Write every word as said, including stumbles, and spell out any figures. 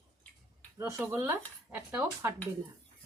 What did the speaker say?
রসগোল্লা একটাও ফাটবে না।